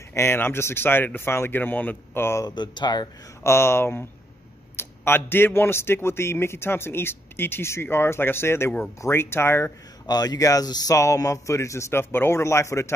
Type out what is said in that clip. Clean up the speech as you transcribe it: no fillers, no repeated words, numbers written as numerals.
And I'm just excited to finally get them on the tire. I did want to stick with the Mickey Thompson ET Street R's. Like I said, they were a great tire. You guys saw my footage and stuff, but over the life of the tire,